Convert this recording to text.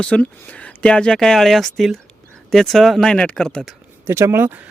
बसून त्या ज्या काही अळ्या असतील त्याचं नायनाट करतात. त्याच्यामुळं.